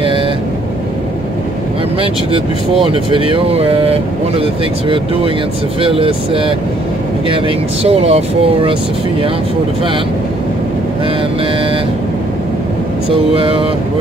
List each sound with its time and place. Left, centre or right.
2.0 s speech: right
13.1 s speech: right